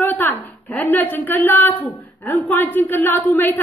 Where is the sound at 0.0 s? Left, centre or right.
Left.